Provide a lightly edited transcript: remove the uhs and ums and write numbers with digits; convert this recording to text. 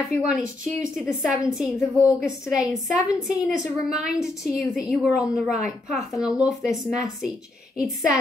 Everyone, it's Tuesday the 17th of August today, and 17 is a reminder to you that you were on the right path, and I love this message. It says,